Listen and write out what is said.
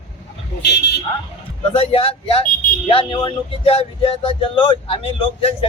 तसं या या या निवडणुकीच्या विजयाचा जल्लोष आम्ही लोकजन.